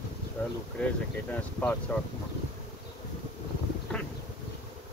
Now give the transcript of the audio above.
Să lucreze, că îi dăm spațiu acum.